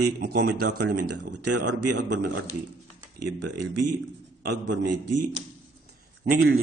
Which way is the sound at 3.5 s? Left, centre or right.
Right.